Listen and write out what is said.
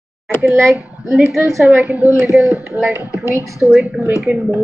I can like little some, I can do little like tweaks to it to make it more.